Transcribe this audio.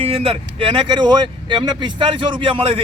અંદર એને કર્યું હોય, એમને 4500 રૂપિયા મળે છે.